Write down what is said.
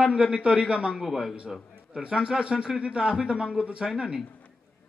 गर्ने तरिका महँगो भएको छ, तर संस्कार संस्कृति त आफै त महँगो त छैन नि।